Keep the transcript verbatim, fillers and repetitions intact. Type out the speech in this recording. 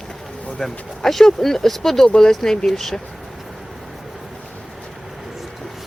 Володимир. А що м, сподобалось найбільше?